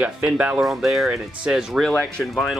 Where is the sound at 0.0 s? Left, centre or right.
Centre.